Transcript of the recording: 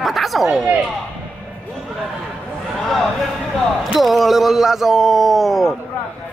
Batazo. Golazo.